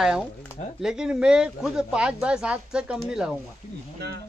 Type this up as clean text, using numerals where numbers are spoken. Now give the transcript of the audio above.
आया हूँ, लेकिन मैं खुद 5 बाय 7 से कम नहीं लगाऊंगा।